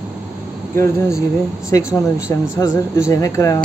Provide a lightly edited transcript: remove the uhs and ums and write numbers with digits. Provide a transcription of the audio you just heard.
Gördüğünüz gibi Sex on the Beach'lerimiz hazır. Üzerine krema.